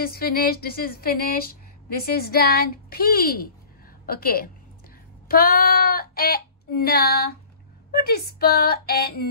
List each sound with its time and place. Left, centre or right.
0.0 s a woman's voice: left
5.3 s child singing: left
7.9 s a woman's voice: left